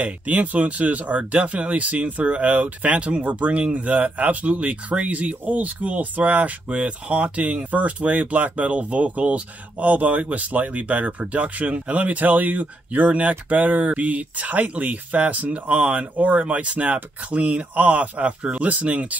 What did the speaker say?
The influences are definitely seen throughout. Phantom were bringing that absolutely crazy old school thrash with haunting first wave black metal vocals, albeit with slightly better production. And let me tell you, your neck better be tightly fastened on or it might snap clean off after listening to